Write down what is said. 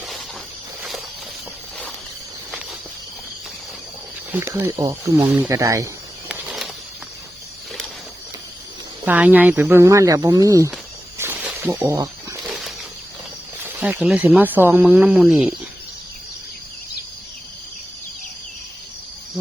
มันเคยออกอยู่หม่องนี้ก็ได้ ป่าใหญ่ไปเบิ่งมาแล้วบ่มี บ่ออก ยายก็เลยสิมาส่องเบิ่งนำหมู่นี่